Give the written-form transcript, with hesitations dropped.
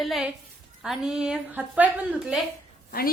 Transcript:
आहे आणि हातपाय पण धुतले. आणि.